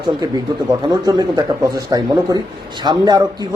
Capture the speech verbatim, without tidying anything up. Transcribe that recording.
অঞ্চলকে বিদ্যুৎ গঠানোর জন্য কিন্তু একটা প্রচেষ্টা আমি মনে করি। সামনে আরো কি।